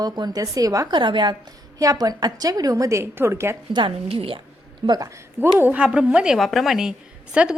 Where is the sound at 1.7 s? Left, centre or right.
Right.